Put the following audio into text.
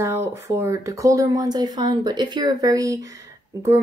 Now for the colder months I find, but if you're a very